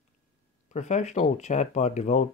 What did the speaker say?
Professional chatbot developers.